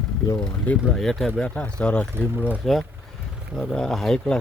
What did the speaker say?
જો લીમડા હેઠે બેઠા, સરસ લીમડો છે અને હાઈ ક્લાસ.